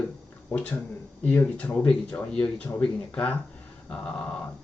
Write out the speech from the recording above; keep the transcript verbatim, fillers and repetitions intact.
오천, 이억 이천오백이죠. 이억 이천오백이니까 어,